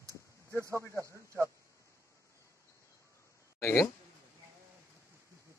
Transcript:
যে ছবিটা শুনছ। নাকি?